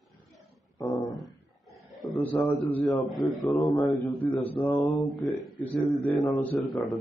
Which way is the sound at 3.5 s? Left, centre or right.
Centre.